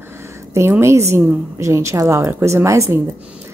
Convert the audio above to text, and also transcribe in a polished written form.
Tem um mêsinho, gente, a Laura, coisa mais linda.